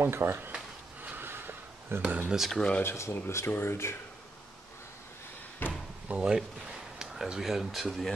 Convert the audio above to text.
One car. And then this garage has a little bit of storage. A light. As we head into the